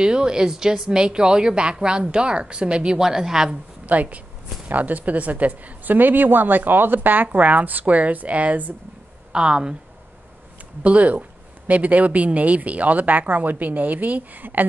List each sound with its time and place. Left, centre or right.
0.0 s speech: centre
3.0 s a woman's voice: centre
3.8 s a woman's voice: right
9.3 s speech: right
10.8 s speech: right